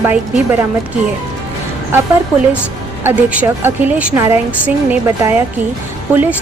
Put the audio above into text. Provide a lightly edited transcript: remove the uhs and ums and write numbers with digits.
Bike भी बरामद की है। अपर पुलिस अधीक्षक अखिलेश नारायण सिंह ने बताया कि पुलिस